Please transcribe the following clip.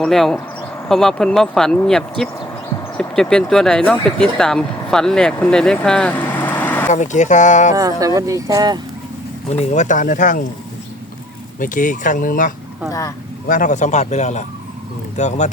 แล้ว เพราะว่าเพิ่นมาฝันเงียบกิ๊บ จะเป็นตัวใดลองไปติดตามฝันแรกเพิ่นได้เลยค่ะ ครับแม่เก๋ครับ ค่ะสวัสดีค่ะ วันนี้ก็มาตามในทาง แม่เก๋อีกครั้งหนึ่งเนาะ จ้า ว่าเราก็สัมผัสไปแล้วล่ะแต่ว่าก็มา